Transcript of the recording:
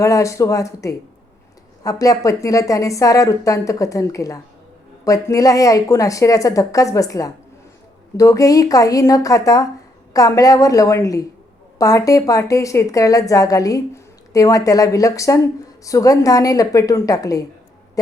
अश्रू वाहत होते. आपल्या पत्नीला त्याने सारा वृत्तांत कथन केला. पत्नीला हे ऐकून आश्चर्याचा धक्काच बसला. दोघेही काही न खाता कांबळ्यावर लवंडली. पहाटे पहाटे शेतकऱ्याला जाग आली तेव्हा त्याला विलक्षण सुगंधाने लपेटून टाकले.